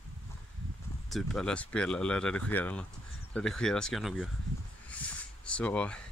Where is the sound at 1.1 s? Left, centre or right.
Centre.